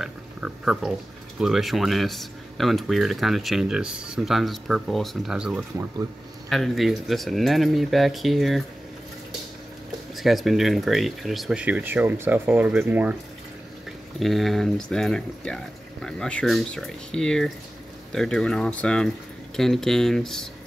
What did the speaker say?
Or purple, bluish one is. That one's weird, it kind of changes. Sometimes it's purple, sometimes it looks more blue. Added this anemone back here. This guy's been doing great. I just wish he would show himself a little bit more. And then we got my mushrooms right here. They're doing awesome. Candy canes.